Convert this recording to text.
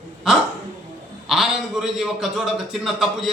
ఆనంద్ గురూజీ ఒక్క చోట ఒక చిన్న తప్పు.